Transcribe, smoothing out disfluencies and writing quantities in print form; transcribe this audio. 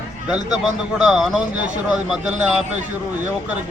దళిత బంధు కూడా అనౌన్స్ చేసిర్రు, అది మధ్యలోనే ఆపేసిర్రు. ఏ ఒక్కరికి.